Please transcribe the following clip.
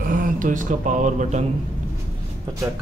तो इसका power button पर चेक।